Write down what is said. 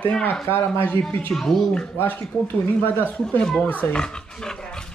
Tem uma cara mais de pitbull. Eu acho que com o Tuninho vai dar super bom isso aí.